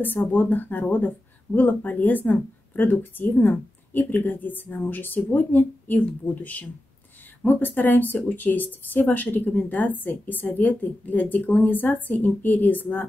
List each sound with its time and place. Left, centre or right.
0.3 s speech: left